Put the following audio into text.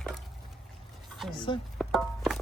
Все.